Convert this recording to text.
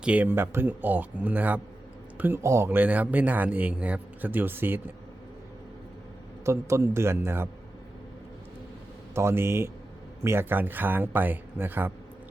เกมแบบเพิ่งออกนะครับ เพิ่งออกเลยนะครับ ไม่นานเองนะครับ Steel Seed ต้นเดือนนะครับ ตอนนี้ มีอาการค้างไปนะครับ